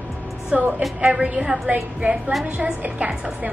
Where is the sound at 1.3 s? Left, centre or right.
Right.